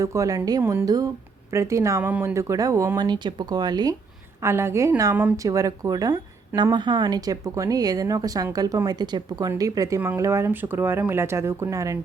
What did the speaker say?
చదువుకోవాలండి. ముందు ప్రతి నామం ముందు కూడా ఓం అని చెప్పుకోవాలి. అలాగే నామం చివరకు కూడా నమః అని చెప్పుకొని ఏదైనా ఒక సంకల్పం అయితే చెప్పుకోండి. ప్రతి మంగళవారం శుక్రవారం ఇలా చదువుకున్నారంటే.